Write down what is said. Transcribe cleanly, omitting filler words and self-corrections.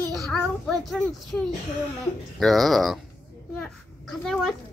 How it turns to humans. Yeah. Yeah, because I want.